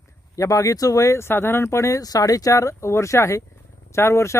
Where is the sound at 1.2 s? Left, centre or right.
Left.